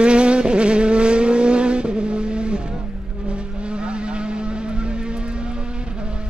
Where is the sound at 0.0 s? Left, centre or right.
Right.